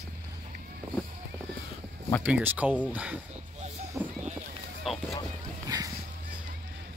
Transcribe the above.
My finger's cold. Oh.